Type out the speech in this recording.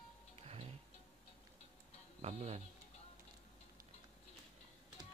Đấy. Bấm lên.